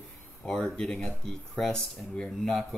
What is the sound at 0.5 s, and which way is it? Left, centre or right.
Speech, centre.